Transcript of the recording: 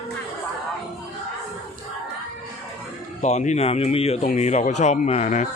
ตอนที่น้ำยังไม่เยอะตรงนี้เราก็ชอบมานะ